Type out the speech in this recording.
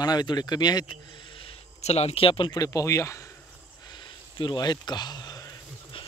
म्हणावे तेवढे कमी आहेत. चला, आणखी आपण पुढे पाहूया पेरू आहेत का.